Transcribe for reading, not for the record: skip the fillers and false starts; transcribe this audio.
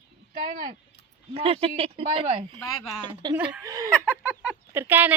काय नाही मावशी, bye bye. Bye bye. तर काय नाही.